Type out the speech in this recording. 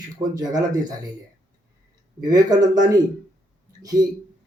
शिकवण जगाला देत आलेली आहे. विवेकानंदांनी ही.